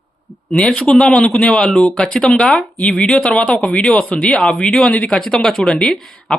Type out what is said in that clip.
నేర్చుకుందాం అనుకునే వాళ్ళు ఖచ్చితంగా ఈ వీడియో తర్వాత ఒక వీడియో వస్తుంది, ఆ వీడియో అనేది ఖచ్చితంగా చూడండి.